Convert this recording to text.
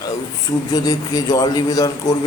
সূর্যদেবকে জল নিবেদন করবে।